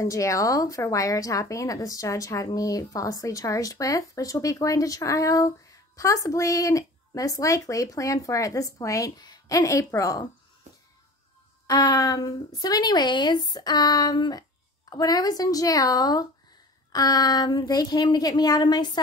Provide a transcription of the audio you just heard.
In jail for wiretapping that this judge had me falsely charged with, which will be going to trial, possibly and most likely planned for at this point in April. So anyways, when I was in jail, they came to get me out of my cell.